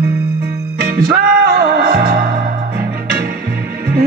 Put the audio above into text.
Is lost.